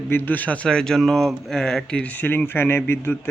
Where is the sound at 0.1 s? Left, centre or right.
Left.